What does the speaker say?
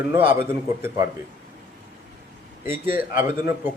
জন্য আবেদন করতে পারবে। এই যে আবেদনের।